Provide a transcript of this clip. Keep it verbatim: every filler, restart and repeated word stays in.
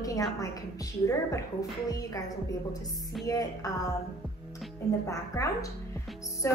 Looking at my computer, but hopefully you guys will be able to see it um, in the background. So.